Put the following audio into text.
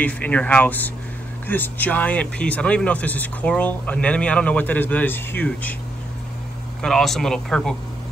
In your house. Look at this giant piece. I don't even know if this is coral, anemone. I don't know what that is, but that is huge. Got an awesome little purple.